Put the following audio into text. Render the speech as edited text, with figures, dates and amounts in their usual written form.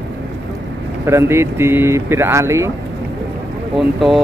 Berhenti di Bir Ali untuk